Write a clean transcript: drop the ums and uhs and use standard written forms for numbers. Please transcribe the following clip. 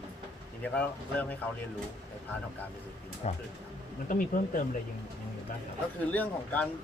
ทีนี้ก็เริ่มให้เขาเรียนรู้ใน part ของการเป็นศิลปินมากขึ้นครับ มันต้องมีเพิ่มเติมอะไรยังไงบ้างครับ ก็คือเรื่องของการ